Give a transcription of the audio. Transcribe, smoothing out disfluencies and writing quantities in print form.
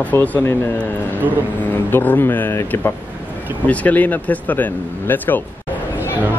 Har fået sådan en durum kebab. Vi skal lige ind og teste den. Let's go. Ja.